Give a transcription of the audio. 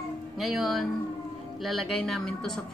Ngayon, lalagay namin to sa